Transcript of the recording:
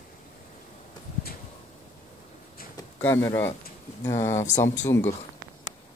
Камера в Самсунгах.